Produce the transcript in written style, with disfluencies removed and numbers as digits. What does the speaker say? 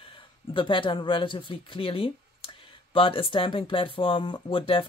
the pattern relatively clearly. But a stamping platform would definitely